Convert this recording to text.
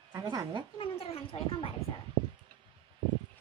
चाख्दैछ हामीले। तिमीमा नुन खानु छोडे कम भएर जस्तो।